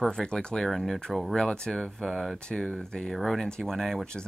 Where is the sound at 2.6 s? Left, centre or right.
Centre.